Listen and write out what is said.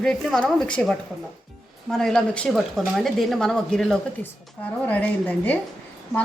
వీటిని మనం మిక్సీ పట్టుకుందాం. మనం ఇలా మిక్సీ పట్టుకుందామండి. దీన్ని మనం ఒక గిన్నెలోకి తీసుకుందాం. కారం రెడీ అయిందండి.